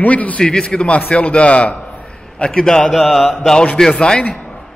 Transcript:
Muito do serviço aqui do Marcelo da Audi Design.